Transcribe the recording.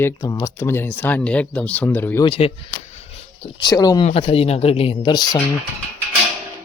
એકદમ મસ્ત મજાની સાંજ ને એકદમ સુંદર વ્યૂ છે. તો ચલો, માતાજીના કરી લઈએ દર્શન.